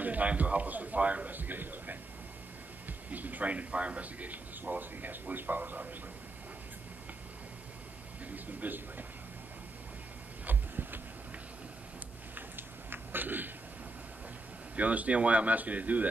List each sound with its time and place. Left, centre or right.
0.0 s a man's voice: right
3.1 s a man's voice: right
8.5 s a man's voice: right
10.4 s a sound: right
12.4 s a sound: right
14.8 s speech: right